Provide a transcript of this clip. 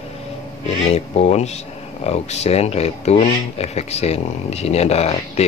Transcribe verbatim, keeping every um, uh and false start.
Ini pons, auksen, return, efeksen. Di sini ada T.